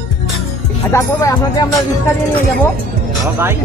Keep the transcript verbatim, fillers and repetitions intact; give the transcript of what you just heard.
আচ্ছা আকবর ভাই, আপনাকে আমরা রিক্সা দিয়ে নিয়ে যাবো। ভাই।